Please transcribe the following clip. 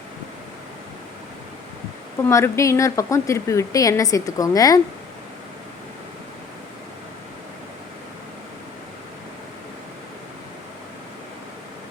இப்போ மறுபடியும் இன்னொரு பக்கம் திருப்பி விட்டு எண்ணெய் சேர்த்துக்கோங்க.